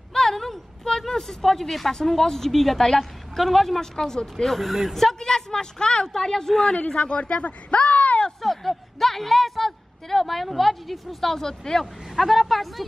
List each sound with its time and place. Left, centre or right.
0.1 s a sound: centre
1.9 s a woman's voice: centre
3.8 s a woman's voice: centre
7.0 s speech: left
8.4 s a sound: centre
10.5 s a woman's voice: centre
12.1 s speech: centre